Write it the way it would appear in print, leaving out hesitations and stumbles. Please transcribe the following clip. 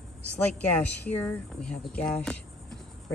Slight gash here. We have a gash.